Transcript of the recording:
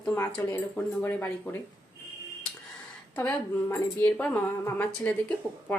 তো মা চলে এলো কোন্নগরে বাড়ি করে। তবে মানে বিয়ের পর মামার ছেলেদেরকে।